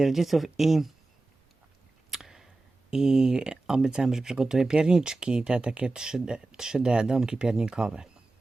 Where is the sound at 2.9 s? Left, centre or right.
Centre.